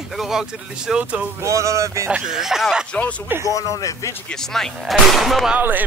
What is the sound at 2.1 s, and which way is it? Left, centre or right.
Speech, centre.